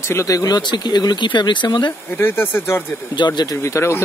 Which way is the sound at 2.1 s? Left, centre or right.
Left.